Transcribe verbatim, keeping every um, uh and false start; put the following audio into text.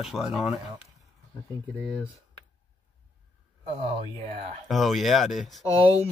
Flashlight on it. I think it is. Oh yeah. Oh yeah, it is. Oh.